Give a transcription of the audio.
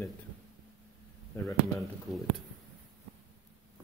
It. I recommend to cool it.